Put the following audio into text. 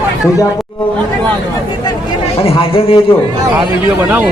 પૂજા અને હાજર રહેજો. આ વિડીયો બનાવો.